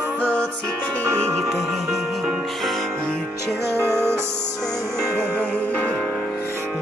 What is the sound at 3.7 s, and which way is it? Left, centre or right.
Music, right.